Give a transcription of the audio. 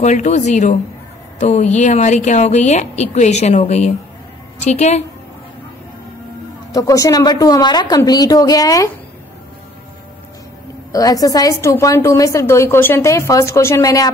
Equal to 0। तो ये हमारी क्या हो गई है, इक्वेशन हो गई है। ठीक है, तो क्वेश्चन नंबर 2 हमारा कंप्लीट हो गया है। एक्सरसाइज 2.2 में सिर्फ दो ही क्वेश्चन थे। फर्स्ट क्वेश्चन मैंने।